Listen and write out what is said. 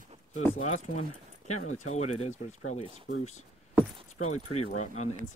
So this last one, can't really tell what it is, but it's probably a spruce. It's probably pretty rotten on the inside.